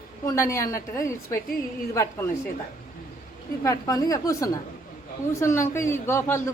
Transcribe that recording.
ఉండని అన్నట్టుగా ఇడిచిపెట్టి ఇది పట్టుకున్నా సీత. ఇది పట్టుకొని ఇక కూర్చున్నా. కూర్చున్నాక ఈ గోపాల్.